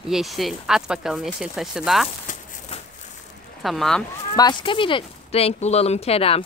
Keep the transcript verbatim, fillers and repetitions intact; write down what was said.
Yeşil. At bakalım yeşil taşı da. Tamam. Başka bir renk bulalım Kerem.